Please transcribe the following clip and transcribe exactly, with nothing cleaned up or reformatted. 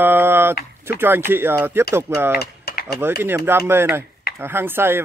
Chúc cho anh chị uh, tiếp tục uh, với cái niềm đam mê này, hăng say.